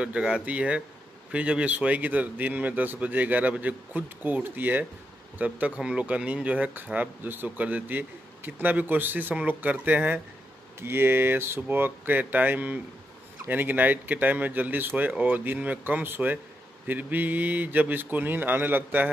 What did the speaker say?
जगाती है। फिर जब ये सोएगी तो दिन में 10 बजे 11 बजे खुद को उठती है, तब तक हम लोग का नींद जो है ख़राब दोस्तों कर देती है। कितना भी कोशिश हम लोग करते हैं कि ये सुबह के टाइम यानी कि नाइट के टाइम में जल्दी सोए और दिन में कम सोए, फिर भी जब इसको नींद आने लगता है।